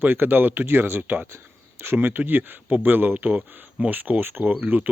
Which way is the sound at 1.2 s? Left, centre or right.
Right.